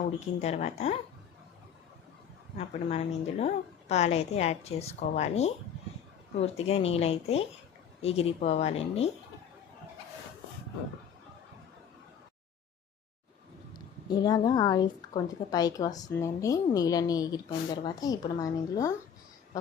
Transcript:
ఉడికిన తర్వాత అప్పుడు మనం ఇందులో పాలైతే యాడ్ చేసుకోవాలి. పూర్తిగా నీళ్ళైతే ఎగిరిపోవాలండి. ఇలాగా ఆయిల్ కొంచెం పైకి వస్తుందండి. నీళ్ళన్నీ ఎగిరిపోయిన తర్వాత ఇప్పుడు మనం ఇందులో